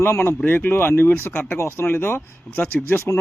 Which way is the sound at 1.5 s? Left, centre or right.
Left.